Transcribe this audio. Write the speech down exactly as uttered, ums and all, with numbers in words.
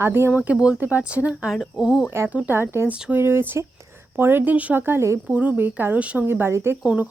আদি আমাকে বলতে পারছে না, আর ও এতটা টেন্সড হয়ে রয়েছে। পরের দিন সকালে পূরবী কারোর সঙ্গে বাড়িতে কোনো।